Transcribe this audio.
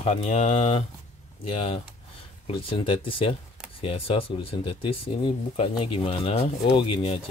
Bahannya ya kulit sintetis ya, CSS kulit sintetis. Ini bukanya gimana? Oh, gini aja.